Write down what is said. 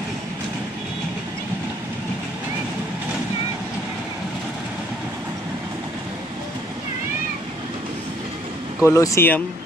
Colosseum.